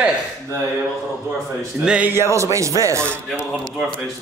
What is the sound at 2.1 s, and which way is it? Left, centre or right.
Speech, right.